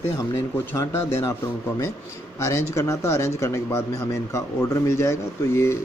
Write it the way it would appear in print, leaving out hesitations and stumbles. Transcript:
थे, हमने इनको छांटा, then after उनको हमें अरेंज करना था। अरेंज करने के बाद में हमें इनका ऑर्डर मिल जाएगा। तो ये